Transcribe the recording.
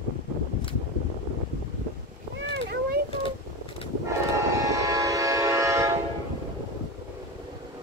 Come on, I want to go.